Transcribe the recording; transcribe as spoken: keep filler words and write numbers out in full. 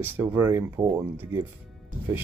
It's still very important to give fish.